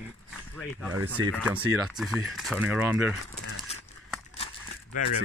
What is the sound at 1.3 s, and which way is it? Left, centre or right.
Speech, centre.